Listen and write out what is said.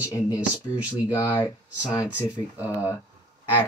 And then spiritually guide scientific action.